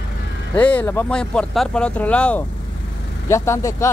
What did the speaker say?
Sí, las vamos a importar para el otro lado. Ya están de carga.